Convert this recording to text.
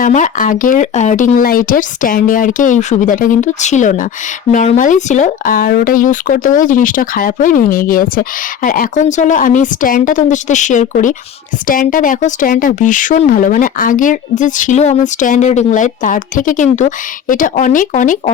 আমার আগের রিং লাইটের স্ট্যান্ডে আর কি এই সুবিধাটা কিন্তু ছিল না, নর্মালি ছিল। আর ওটা ইউজ করতে করতে জিনিসটা খারাপ হয়ে ভেঙে গিয়েছে। আর এখন চলো আমি স্ট্যান্ডটা তোমাদের সাথে শেয়ার করি। স্ট্যান্ডটা দেখো, স্ট্যান্ডটা ভীষণ ভালো, মানে আগের যে ছিল আমার স্ট্যান্ডের রিং লাইট তার থেকে কিন্তু এটা অনেক অনেক।